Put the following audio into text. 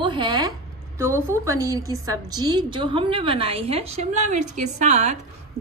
वो है टोफू पनीर की सब्जी जो हमने बनाई है शिमला मिर्च के साथ।